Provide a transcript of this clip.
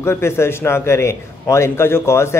Google पे search ना करें। और इनका जो कॉल।